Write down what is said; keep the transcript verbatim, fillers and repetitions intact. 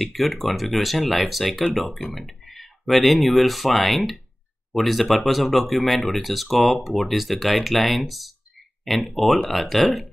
Secured Configuration Lifecycle document, wherein you will find what is the purpose of document, what is the scope, what is the guidelines, and all other.